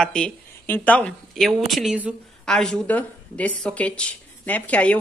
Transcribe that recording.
Bater. Então, eu utilizo a ajuda desse soquete, né? Porque aí eu